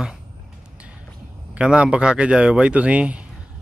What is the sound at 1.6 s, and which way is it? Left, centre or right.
Speech, centre.